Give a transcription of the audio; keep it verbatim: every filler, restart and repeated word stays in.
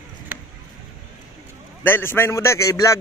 Dahil smile mo dahil kay vlog.